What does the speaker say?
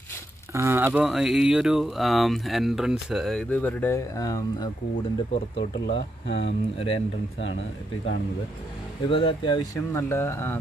അപ്പോൾ ഈ ഒരു എൻട്രൻസ്, ഇത് ഇവരുടെ കൂടിന്റെ പുറത്തോട്ടുള്ള ഒരു എൻട്രൻസ് ആണ് ഇപ്പോൾ ഈ കാണുന്നത്. ഇപ്പോൾ അത് അത്യാവശ്യം നല്ല